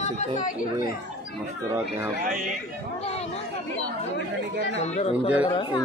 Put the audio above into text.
सकते हैं पूरे मस्तूरात यहाँ पर एंजॉय।